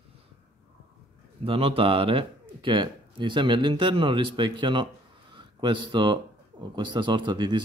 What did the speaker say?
Da notare che i semi all'interno rispecchiano questa sorta di